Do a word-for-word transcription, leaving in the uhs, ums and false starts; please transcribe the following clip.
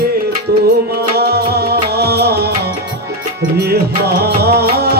তোমার।